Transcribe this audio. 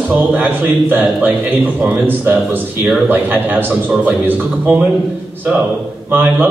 Told actually that like any performance that was here like had to have some sort of like musical component. So my